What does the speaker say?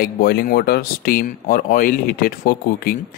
Like boiling water, steam or oil heated for cooking.